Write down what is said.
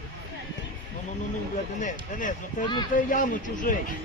Ну, бля, Денис, Денис, ну це явно чужий.